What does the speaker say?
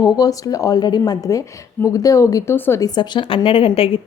ಹೋಗೋ ಅಷ್ಟರಲ್ಲಿ ಆಲ್ರೆಡಿ ಮದುವೆ ಮುಗ್ದೇ ಹೋಗಿತ್ತು. So reception 12 ಗಂಟೆಗಿತ್ತು.